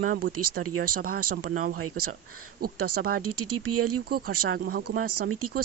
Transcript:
Booth स्तरीय सभा सम्पन्न भएको छ। उक्त सभा DTTPLU को खरसाङ महकुमा समितिको।